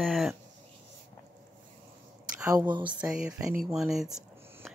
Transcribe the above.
That I will say, if anyone is